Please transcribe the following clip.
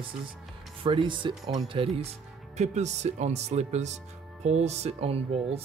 Freddies sit on teddies, Pippas sit on slippers, Pauls sit on walls.